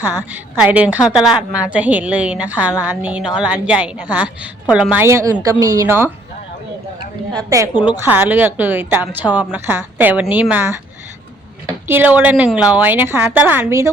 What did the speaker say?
คะใครเดินเข้าตลาดมาจะเห็นเลยนะคะ ร้านนี้เนาะร้านใหญ่นะคะ ผลไม้อย่างอื่นก็มีเนาะ แล้วแต่คุณลูกค้าเลือกเลยตามชอบนะคะ แต่วันนี้มา กิโลละ100นะคะ ตลาดมีทุก